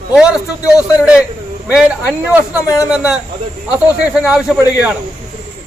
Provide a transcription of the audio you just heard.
Forest ഉദ്യോഗസ്ഥരുടെ മേൽ അന്വേഷണം വേണമെന്ന് അസോസിയേഷൻ ആവശ്യപ്പെടുകയാണ്.